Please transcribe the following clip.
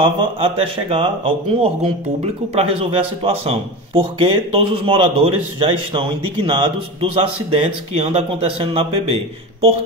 Até chegar algum órgão público para resolver a situação, porque todos os moradores já estão indignados dos acidentes que andam acontecendo na PB.